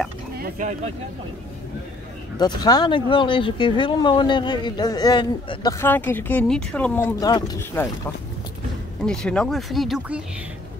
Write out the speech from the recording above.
Dat ga ik wel eens een keer filmen wanneer ik, dat ga ik eens een keer niet filmen om daar te snuiven. En dit zijn ook weer van die doekjes.